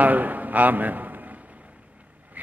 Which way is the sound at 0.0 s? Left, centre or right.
Right.